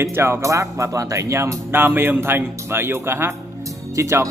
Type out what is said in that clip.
Kính chào các bác và toàn thể anh em đam mê âm thanh và yêu ca hát. Xin chào.